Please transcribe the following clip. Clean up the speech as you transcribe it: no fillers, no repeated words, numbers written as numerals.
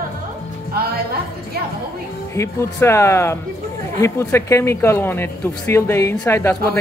It lasted, yeah, the whole week. He puts a chemical on it to seal the inside. That's what.